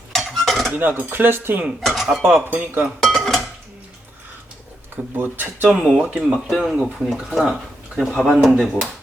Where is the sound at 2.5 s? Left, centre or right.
Right.